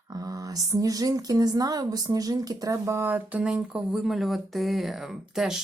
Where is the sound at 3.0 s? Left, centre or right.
Right.